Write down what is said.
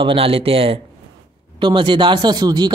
बना लेते हैं। तो मज़ेदार सा सूजी का।